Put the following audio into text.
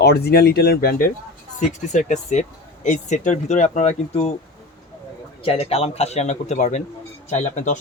Original Italian ব্র্যান্ডের 6 পিসের একটা সেট। এই সেটটার ভিতরে আপনারা কিন্তু চাইলে কালাম খাসি রান্না করতে পারবেন, চাইলে আপনি 10।